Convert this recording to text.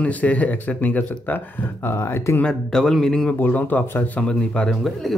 इसे एक्सेप्ट नहीं कर सकता। I think मैं डबल मीनिंग में बोल रहा हूँ तो आप शायद समझ नहीं पा रहे होंगे, लेकिन।